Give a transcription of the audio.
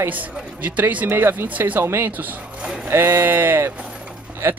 De 3,5 a 26 aumentos, é